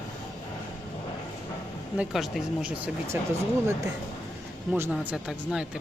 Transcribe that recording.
Не кожен зможе собі це дозволити. Можна оце так, знаєте,